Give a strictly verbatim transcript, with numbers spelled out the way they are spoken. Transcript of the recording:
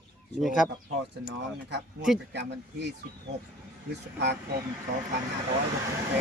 นี่ครับ กับพ่อสนองนะครับงวดประจำวันที่ สิบหก พฤษภาคม สองพันห้าร้อยหกสิบแปด